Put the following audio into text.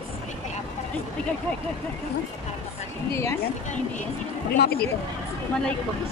Ay. Hindi yan? Hindi yan. Lumapit dito. Malay ko.